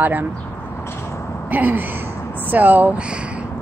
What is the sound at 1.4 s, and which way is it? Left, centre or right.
Gasp, right.